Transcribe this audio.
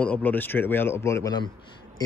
Won't upload it straight away. I'll upload it when I'm